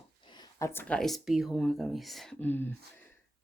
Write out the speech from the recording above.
At saka espiho, mga kamis.